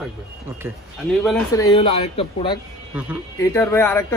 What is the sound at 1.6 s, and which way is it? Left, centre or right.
A man's voice, centre.